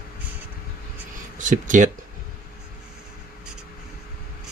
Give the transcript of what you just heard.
17